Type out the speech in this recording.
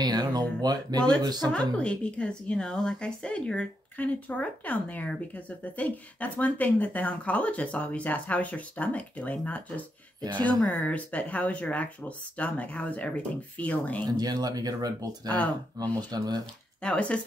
I don't know what, maybe it was something. Probably because, you know, like I said, you're kind of tore up down there because of the thing. That's one thing that the oncologist always asks, how is your stomach doing? Not just the tumors, but how is your actual stomach? How is everything feeling? And Deanna let me get a Red Bull today. Oh. I'm almost done with it. That was his